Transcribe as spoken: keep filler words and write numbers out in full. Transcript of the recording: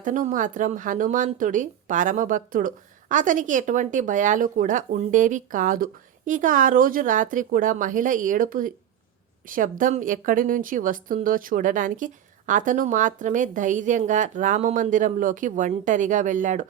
అతను మాత్రం హనుమంతుడి పరమభక్తుడు. అతనికి ఎటువంటి భయాలు కూడా ఉండేవి కాదు. ఇక ఆ రోజు రాత్రి కూడా మహిళ ఏడుపు శబ్దం ఎక్కడి నుంచి వస్తుందో చూడడానికి అతను మాత్రమే ధైర్యంగా రామమందిరంలోకి ఒంటరిగా వెళ్ళాడు.